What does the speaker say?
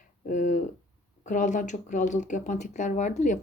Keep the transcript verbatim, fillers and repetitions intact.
E, kraldan çok kralcılık yapan tipler vardır ya.